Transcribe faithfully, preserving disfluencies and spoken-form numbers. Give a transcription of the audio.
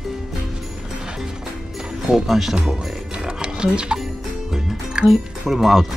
交換した方がいいから。はい。これね。はい。これもアウト。